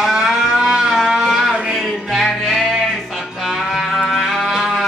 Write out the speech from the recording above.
Minden éjszakán.